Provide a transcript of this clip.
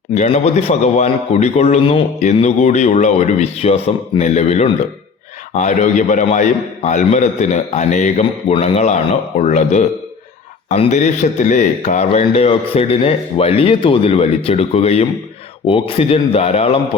ഗണപതി ഭഗവാൻ കുടികൊള്ളുന്നു എന്നുകൂടിയുള്ള ഒരു വിശ്വാസം നിലവിലുണ്ട്. ആരോഗ്യപരമായും ആൽമരത്തിന് അനേകം ഗുണങ്ങളാണ് ഉള്ളത്. അന്തരീക്ഷത്തിലെ കാർബൺ ഡൈ ഓക്സൈഡിനെ വലിയ തോതിൽ വലിച്ചെടുക്കുകയും ഓക്സിജൻ ധാരാളം.